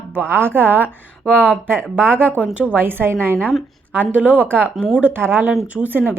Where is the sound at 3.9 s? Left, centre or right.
Right.